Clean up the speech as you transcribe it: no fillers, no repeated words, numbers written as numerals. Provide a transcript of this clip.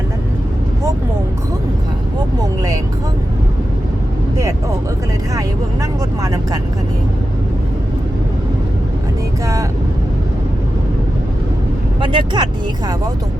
นั้น6 โมงครึ่งค่ะ6 โมงแลงครึ่ง แดดออกเออก็เลยถ่ายให้เบิ่งนั่งรถมานำกันค่ะนี่ อันนี้ก็ บรรยากาศดีค่ะเว้าต